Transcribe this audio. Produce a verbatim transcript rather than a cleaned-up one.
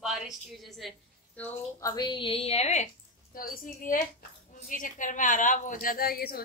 बारिश की वजह से, तो अभी यही है वे, तो इसीलिए उनके चक्कर में आ रहा बहुत ज़्यादा। ये सोच।